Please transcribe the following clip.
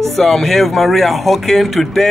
So I'm here with Maria Hocking. Today